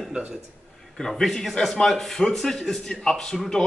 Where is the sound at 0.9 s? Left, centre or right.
Centre.